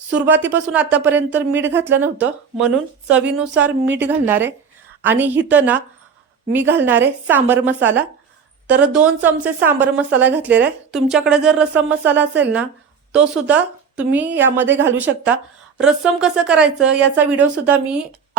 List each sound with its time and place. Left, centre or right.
0.1 s a woman's voice: centre
3.8 s a woman's voice: right
4.3 s a woman's voice: centre